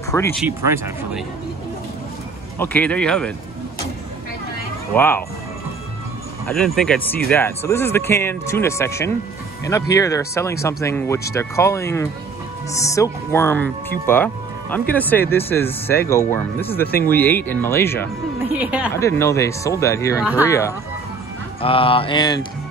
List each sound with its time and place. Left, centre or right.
0.1 s speech: centre
0.5 s speech: centre
2.6 s speech: centre
4.9 s speech: centre
6.4 s speech: centre
18.5 s a woman's voice: centre
18.9 s speech: centre